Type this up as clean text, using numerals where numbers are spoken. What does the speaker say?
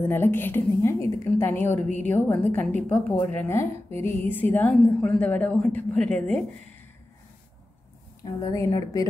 அதனால கேட்டிருந்தீங்க. இதுக்குன்னு தனியாக ஒரு வீடியோ வந்து கண்டிப்பாக போடுறேங்க. வெரி ஈஸி தான் இந்த உளுந்த வடை ஓட்ட போடுறது. அவ்வளோதான் என்னோடய.